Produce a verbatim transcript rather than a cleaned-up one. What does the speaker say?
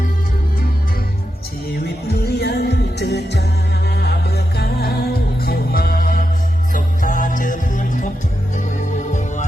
ชีวิตนี้ยังเจอจ้า เมื่อก้าวเข้ามา สบตาเจอเพื่อนครอบครัว